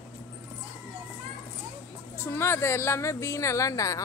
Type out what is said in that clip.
சும்மா அது எல்லாமே பீன் எல்லாம்.